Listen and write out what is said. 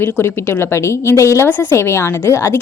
குறிப்பிட்டுள்ளபடி இந்த இலவச சேவையானது.